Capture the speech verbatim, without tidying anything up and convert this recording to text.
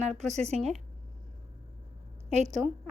প্রসেসিংয়ে। এই তো।